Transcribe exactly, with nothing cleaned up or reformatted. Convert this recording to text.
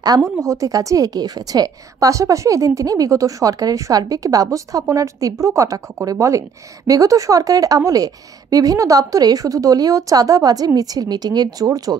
এমন মহতি কাজে এগিয়ে এসেছে। পাশাপাশি এদিন তিনি বিগত সরকারের সার্বিক ব্যবস্থাপনার তীব্র কটাক্ষ করে বলেন, বিগত সরকারের আমলে বিভিন্ন দপ্তরে শুধু দলীয় চাঁদাবাজি, মিছিল মিটিংয়ের জোর চলত।